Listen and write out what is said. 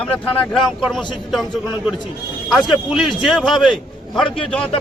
আমরা থানা ঘেরাও কর্মসূচিতে অংশগ্রহণ করেছি। আজকে পুলিশ যেভাবে ভারতীয় জনতা